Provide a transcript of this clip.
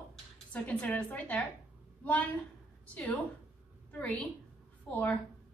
So consider this right there. 1, 2, 3, 4,